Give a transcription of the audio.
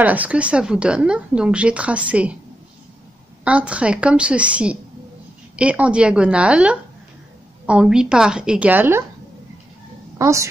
Voilà ce que ça vous donne. Donc j'ai tracé un trait comme ceci et en diagonale, en 8 parts égales. Ensuite,